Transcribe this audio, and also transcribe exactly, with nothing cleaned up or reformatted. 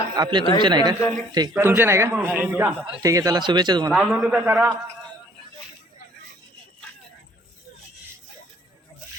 आपले तुमचे नाही का? ठीक, तुमचे नाही का? ठीक आहे, चला, शुभेच्छा तुम्हाला. नाव नोंदणी करा.